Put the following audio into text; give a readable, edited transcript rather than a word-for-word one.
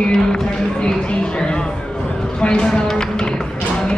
Texas State t-shirts, $25 a piece. Come let me